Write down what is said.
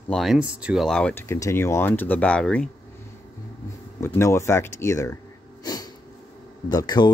lines to allow it to continue on to the battery with no effect either. The code